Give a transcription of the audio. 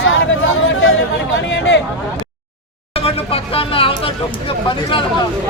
పక్కన అవతల పనికిరాదు.